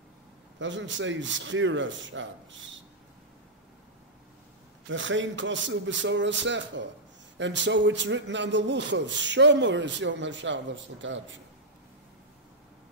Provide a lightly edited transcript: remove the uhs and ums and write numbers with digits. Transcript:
Doesn't say Zchiras Shabbos. V'chein kosu b'sorasecha. And so it's written on the Luchos, Shomor is Yom HaShabbos l'kadsho.